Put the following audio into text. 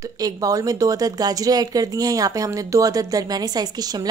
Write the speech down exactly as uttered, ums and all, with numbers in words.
तो एक बाउल में दो अदद गाजरें ऐड कर दी हैं। यहाँ पे हमने दो अदद दरमियाने साइज़ की शिमला।